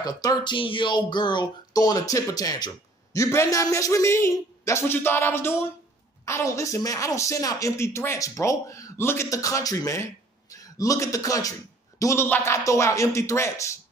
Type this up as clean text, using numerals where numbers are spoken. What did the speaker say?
A 13-year-old girl throwing a temper tantrum. You better not mess with me. That's what you thought I was doing? I don't listen, man. I don't send out empty threats, bro. Look at the country, man. Look at the country. Do it look like I throw out empty threats?